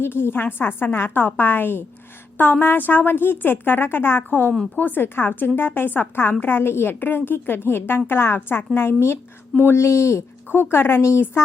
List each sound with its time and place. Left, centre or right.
0.0 s a woman's voice: left
9.7 s speech: left
10.5 s a woman's voice: left